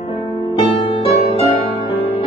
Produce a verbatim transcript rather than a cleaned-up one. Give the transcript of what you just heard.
(no speech)